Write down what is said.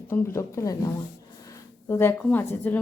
একদম বিরক্ত লাগে আমার। তো দেখো মাছের ঝোলের।